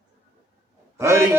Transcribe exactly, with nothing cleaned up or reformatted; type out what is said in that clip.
Hari.